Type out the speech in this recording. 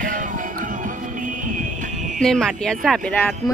नै मादैया जोंहा बिराद।